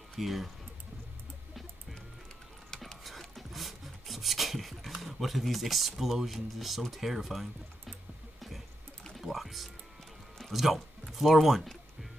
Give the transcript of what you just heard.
Here. I'm so scared. What are these explosions? They're so terrifying. Okay. Blocks. Let's go. Floor 1.